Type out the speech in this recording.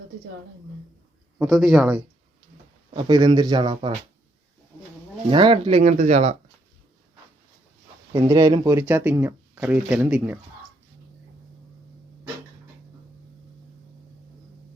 മൊത്തത്തിൽ ചാളായി. അപ്പോൾ ഇതെന്തൊരു ചാള പറ? ഞാൻ കണ്ടിട്ടില്ല ഇങ്ങനത്തെ ചാള. എന്തിനായാലും പൊരിച്ചാൽ തിന്നാം, കറി വെച്ചാലും തിന്നാം.